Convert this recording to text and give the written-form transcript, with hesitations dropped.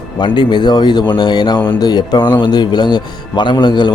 வண்டி மெதுவாகவே இது பண்ணு. ஏன்னா வந்து எப்போ வேணாலும் வந்து வனவிலங்குகள்.